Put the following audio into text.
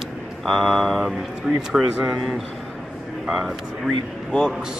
3 Prison, 3 Books.